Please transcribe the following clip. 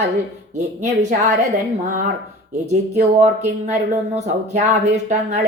യജ്ഞവിശാരദന്മാർ യജിക്കുവോർക്കിങ്ങരുളുന്നു സൗഖ്യാഭീഷ്ടങ്ങളെ.